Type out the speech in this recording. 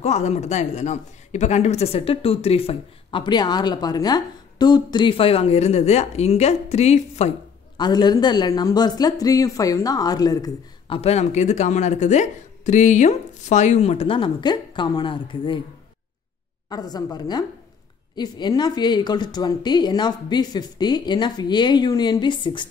அதை மட்டும் தான் எழுதணும். இப்போ கண்டுபிடிச்ச செட்டு 2 3 5. அப்படியே ஆறில் பாருங்கள், 2 3 5 அங்கே இருந்தது, இங்கே 3 5. அதில் இருந்த நம்பர்ஸில் 3யும் 5 தான் ஆறில் இருக்குது. அப்போ நமக்கு எது காமனாக இருக்குது? 3யும் 5 மட்டும்தான் நமக்கு காமனாக இருக்குது. அடுத்த சம் பாருங்கள். If n of A equal to 20, n of B 50, n of A union B 60.